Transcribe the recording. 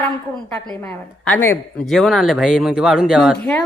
आराम करून टाकले मायावाला. अरे मी जेवण आणलं भाई, मग ते वाढून द्यावा. घ्या.